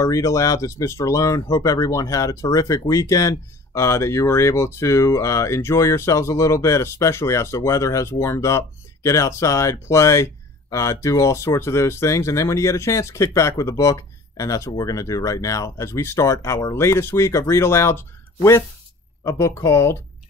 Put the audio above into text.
Read Alouds. It's Mr. Lohn. Hope everyone had a terrific weekend, that you were able to enjoy yourselves a little bit, especially as the weather has warmed up. Get outside, play, do all sorts of those things. And then when you get a chance, kick back with a book. And that's what we're going to do right now as we start our latest week of Read Alouds with a book called